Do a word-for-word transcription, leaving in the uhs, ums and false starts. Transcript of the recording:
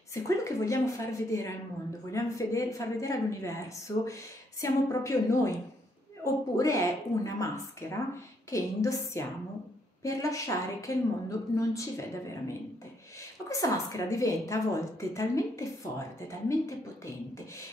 Se quello che vogliamo far vedere al mondo, vogliamo vedere, far vedere all'universo, siamo proprio noi, oppure è una maschera che indossiamo per lasciare che il mondo non ci veda veramente. Ma questa maschera diventa a volte talmente forte, talmente potente.